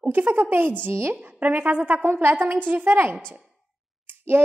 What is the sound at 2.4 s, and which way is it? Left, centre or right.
Speech, right.